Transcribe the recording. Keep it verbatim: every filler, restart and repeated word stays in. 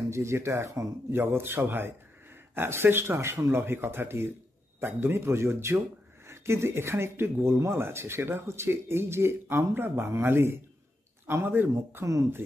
যে যেটা এখন জগৎ সভায় শ্রেষ্ঠ আসন লভে কথাটি একদমই প্রযোজ্য, কিন্তু এখানে একটি গোলমাল আছে। সেটা হচ্ছে এই যে আমরা বাঙালি, আমাদের মুখ্যমন্ত্রী।